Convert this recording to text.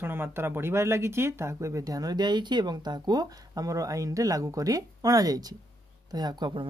ମାତ୍ରା ବଢ଼ିବାରେ ଲାଗିଛି, ତାହାକୁ ଏବେ ଧ୍ୟାନରେ ଦିଆଯାଇଛି ଏବଂ ତାହାକୁ ଆମର ଆଇନରେ ଲାଗୁ କରି ଅଣାଯାଇଛି। ତ ଏହାକୁ ଆପଣ।